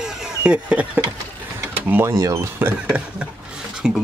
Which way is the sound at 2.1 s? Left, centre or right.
Right.